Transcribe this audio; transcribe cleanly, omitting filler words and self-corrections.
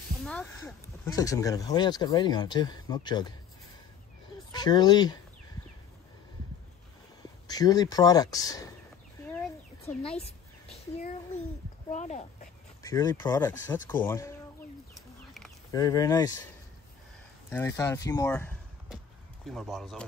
A milk jug. Looks like some kind of, oh yeah, it's got writing on it too. Milk jug. Purely products. It's a nice purely product. Purely products. That's cool one. Very, very nice. And we found a few more bottles over.